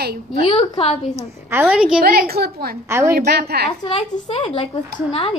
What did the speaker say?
You copy something. I would give you clip one. I would your backpack. That's what I just said, like with Tsunade.